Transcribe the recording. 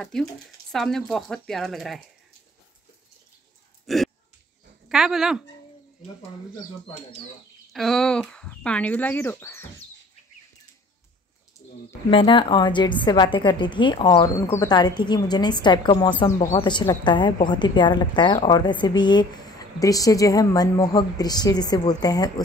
आती हूँ, सामने बहुत प्यारा लग रहा है। क्या बोला? ओह पानी भी लगी रो। मैं ना जेठ से बातें कर रही थी और उनको बता रही थी कि मुझे ना इस टाइप का मौसम बहुत अच्छा लगता है, बहुत ही प्यारा लगता है। और वैसे भी ये दृश्य जो है मनमोहक दृश्य जिसे बोलते हैं।